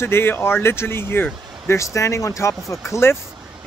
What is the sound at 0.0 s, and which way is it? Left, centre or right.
Speech, left.